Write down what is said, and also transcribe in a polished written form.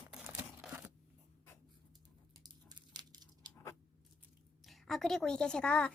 아, 그리고 이게 제가